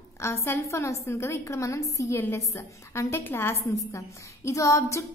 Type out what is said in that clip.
Self అని వస్తుంది కదా, ఇక్కడ మనం CLS అంటే క్లాస్ని ఇస్తాం. ఇది ఆబ్జెక్ట్.